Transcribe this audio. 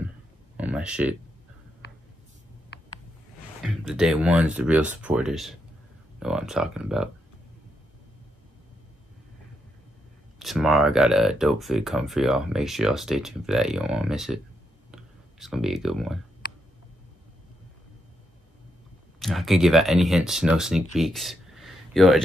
On my shit. The day ones, the real supporters. Know what I'm talking about. Tomorrow I got a dope vid coming for y'all. Make sure y'all stay tuned for that. You don't want to miss it. It's gonna be a good one. I can give out any hints, no sneak peeks. Y'all are